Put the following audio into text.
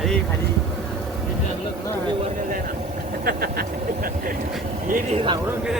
खाली खाली. वर नाही जायना. हे नाही, सांगून.